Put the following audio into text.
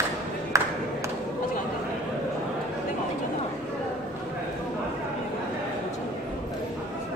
아직 안 됐어. 내가 알잖아.